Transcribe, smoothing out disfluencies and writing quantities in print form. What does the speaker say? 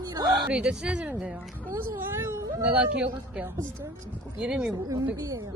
우리 이제 친해지면 돼요. 오, 좋아요. 내가 기억할게요. 진짜요? 이름이 뭐, 어떻게? 은비예요.